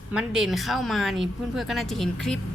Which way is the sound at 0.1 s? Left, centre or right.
Centre.